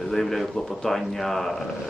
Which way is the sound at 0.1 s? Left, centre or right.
Centre.